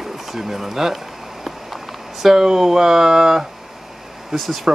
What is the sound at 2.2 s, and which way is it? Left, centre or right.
Speech, centre.